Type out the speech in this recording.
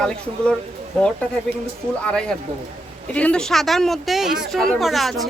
কালেকশনগুলোর বহরটা থাকবে কিন্তু ফুল 2.5 হাত বহর। এটা কিন্তু সাদার মধ্যে স্টোন করা আছে।